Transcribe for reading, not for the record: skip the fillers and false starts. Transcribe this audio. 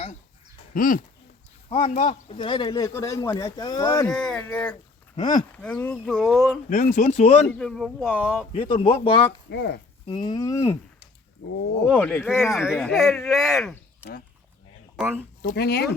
ฮ้อนบ่ เป็นจะได้เลขก็ได้งวดนี้อาจารย์ นี่เลข ฮะ 10 100 ที่ผมบอก พี่ต้นบวกบอก เออ โอ้ เลข เล่น คืองามแท้ เล่นเล่น ตบแห้ง